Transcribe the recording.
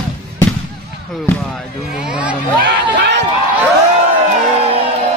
होबाय दुम दुम दाम दाम।